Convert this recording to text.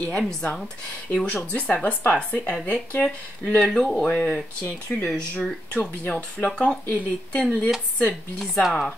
Et amusante. Et aujourd'hui, ça va se passer avec le lot qui inclut le jeu Tourbillon de flocons et les Thinlits Blizzard.